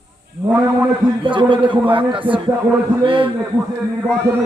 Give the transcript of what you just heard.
মনে মনে চিন্তা করে দেখুন, অনেক চেষ্টা করেছিলেন 21-এ নির্বাচনে।